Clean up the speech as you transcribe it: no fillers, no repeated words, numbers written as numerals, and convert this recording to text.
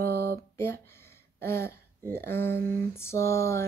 الرابع الأنصار.